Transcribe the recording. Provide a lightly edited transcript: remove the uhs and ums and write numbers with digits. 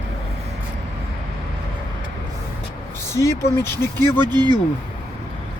Всі помічники водію.